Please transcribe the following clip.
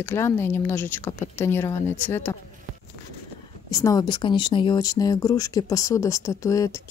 Стеклянные, немножечко подтонированные цветом. И снова бесконечные елочные игрушки, посуда, статуэтки.